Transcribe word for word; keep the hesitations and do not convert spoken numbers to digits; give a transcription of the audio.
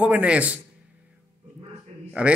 Jóvenes. A ver.